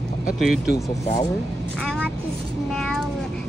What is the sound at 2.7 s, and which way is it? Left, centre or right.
Cat, centre.